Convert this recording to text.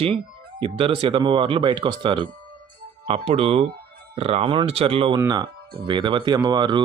ఇద్దరు సీతమ్మవార్లు బయటకు వస్తారు. అప్పుడు రావణుడి చెరలో ఉన్న వేదవతి అమ్మవారు.